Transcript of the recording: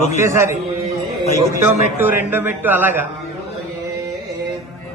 ఒకటేసారి ఒకటో మెట్టు రెండో మెట్టు అలాగా.